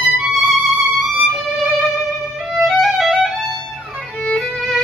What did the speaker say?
(no speech)